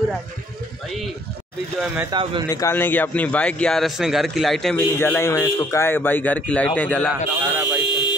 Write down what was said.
भाई अभी जो है मेहताब निकालने की अपनी बाइक यार, इसने घर की लाइटें भी नहीं जलाई। मैंने इसको कहा है भाई घर की लाइटें जला। सारा भाई।